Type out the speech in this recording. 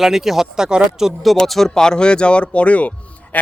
ফেলানীকে হত্যা করার 14 বছর পার হয়ে যাওয়ার পরেও।